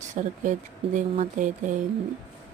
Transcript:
సరుకు అయితే దిగుమతి అయితే అయింది.